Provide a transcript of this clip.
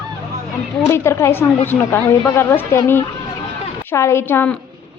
आणि पुढे तर काही सांगूच नका. हे बघा, रस्त्याने शाळेच्या.